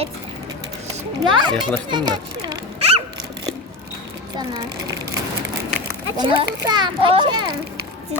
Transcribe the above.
Ya Yaklaştın mı? Tamam. Açın susam, açın. Siz.